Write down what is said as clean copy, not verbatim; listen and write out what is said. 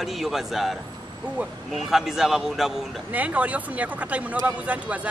Tewaliyo bazaala mu nkambi z'ababundabunda. Naye nga wali ofunyeko katayimu n'obabuuza nti wazaala.